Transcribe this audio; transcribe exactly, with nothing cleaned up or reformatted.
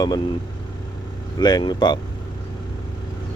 มัน แรงหรือเปล่า